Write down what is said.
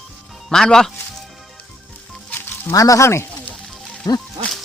มานบ่ มานบ่ทางนี่